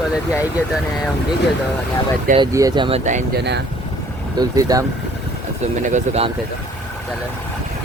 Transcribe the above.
કોલેજથી આવી ગયો હતો અને ઊંઘી ગયો હતો અને હવે અત્યારે જઈએ છીએ અમે ત્રણ જણા તુલસીધામ. સુમીને કશું કામ છે તો ચાલો.